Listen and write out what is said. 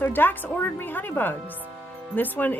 So Dax ordered me Honeybugs. This one